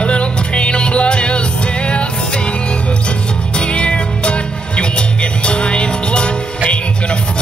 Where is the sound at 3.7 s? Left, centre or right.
Left.